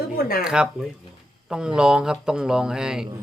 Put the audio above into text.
ครับ ต้องลองครับ ต้องลองให้